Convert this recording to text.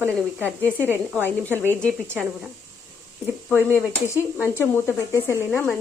నేను కట్ చేసి 5 నిమిషాలు వెయిట్ చేయించాను కూడా. ఇది పొయ్యి మీద పెట్టేసి మంచిగా మూత పెట్టేసి వెళ్ళినా.